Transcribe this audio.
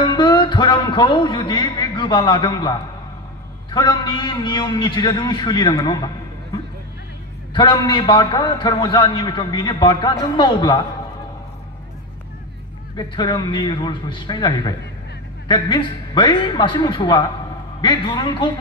नोंबो धोरोमखौ जुदि बे गोबा लादोंब्ला धोरोमनि नियम निथिजों नों सोलिनांगोन, नङा होमबा? धोरोमनि बादगा, धोरोमाव जा नियम दं बिनि बादगा नों मावोब्ला बे धोरोमनि रुल्सखौ सिफायनाय जाहैबाय। That means बै मासे मोसौआ बे दुरुंखौ।